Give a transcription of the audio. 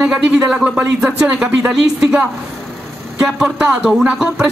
Negativi della globalizzazione capitalistica che ha portato una compressione.